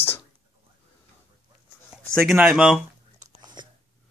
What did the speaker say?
Say goodnight, Mo.